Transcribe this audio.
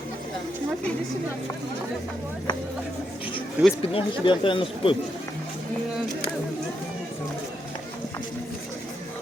Дивись під ноги, щоб я на тебе не наступив.